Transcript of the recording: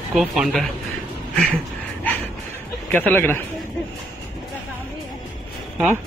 को फाउंडर। कैसा लग रहा है? हाँ।